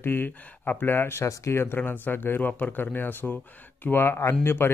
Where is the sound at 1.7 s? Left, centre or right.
Left.